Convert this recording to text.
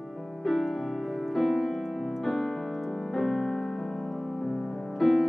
(no speech)